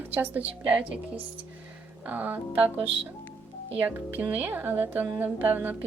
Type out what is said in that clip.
Часто чіпляють якісь також як піни, але то, напевно,